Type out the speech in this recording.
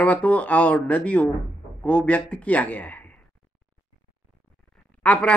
पर्वतों और नदियों को व्यक्त किया गया है।